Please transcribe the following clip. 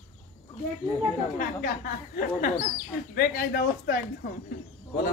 বেকায়দা অবস্থা একদম।